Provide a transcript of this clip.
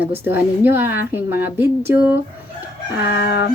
Nagustuhan ninyo ang aking mga video.